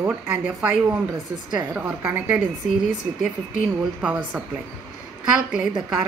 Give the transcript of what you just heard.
And a 5 ohm resistor are connected in series with a 15 volt power supply. Calculate the current.